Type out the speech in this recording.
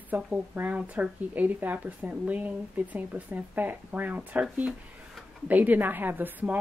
Supple ground turkey, 85% lean, 15% fat ground turkey. They did not have the small.